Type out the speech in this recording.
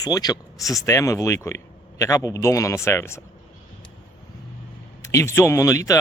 Кусочок системи великої, яка побудована на сервісах. І в цьому моноліта.